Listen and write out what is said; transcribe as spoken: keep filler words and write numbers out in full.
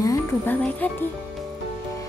Rubah baik hati.